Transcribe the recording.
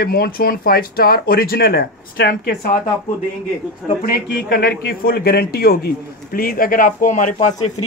Monsoon 5 star original है, stamp के साथ आपको देंगे। कपड़े की कलर की फुल गारंटी होगी। प्लीज अगर आपको हमारे पास से फ्री।